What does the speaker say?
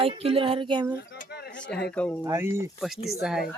Killer आहे camera. आहे का? 35 आहे.